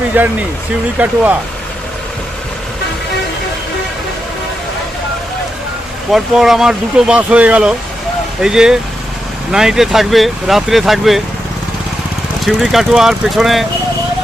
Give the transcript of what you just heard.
Journey Suri Katwa. পরপর আমার দুটো বাস হয়ে গেল। এই যে নাইটে থাকবে, রাত্রে থাকবে সিউড়ি কাটোয়ার পেছনে।